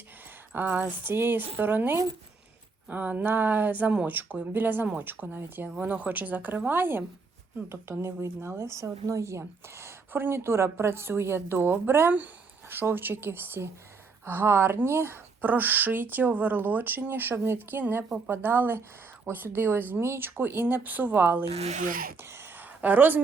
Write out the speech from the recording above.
З цієї сторони на замочку, біля замочку навіть є. Воно хоч і закриває, ну, тобто не видно, але все одно є. Фурнітура працює добре, шовчики всі гарні, прошиті, оверлочені, щоб нитки не попадали ось сюди ось змійку і не псували її. Розмір